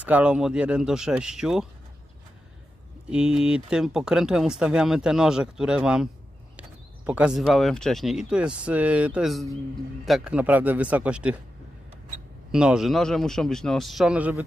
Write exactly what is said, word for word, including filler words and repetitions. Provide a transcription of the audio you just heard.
Skalą od jeden do sześciu i tym pokrętłem ustawiamy te noże, które Wam pokazywałem wcześniej. I tu jest, to jest tak naprawdę wysokość tych noży. Noże muszą być naostrzone, żeby